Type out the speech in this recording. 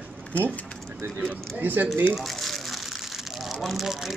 Hmm? I sent you. You sent me? One more.